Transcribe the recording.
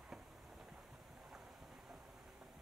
(no speech)